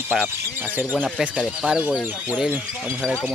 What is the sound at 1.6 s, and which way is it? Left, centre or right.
Speech, centre.